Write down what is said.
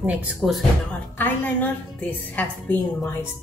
Next goes in our eyeliner. This has been my